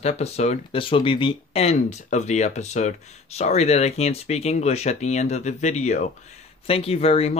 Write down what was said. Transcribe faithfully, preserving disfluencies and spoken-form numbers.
Episode. This will be the end of the episode. Sorry that I can't speak English at the end of the video. Thank you very much.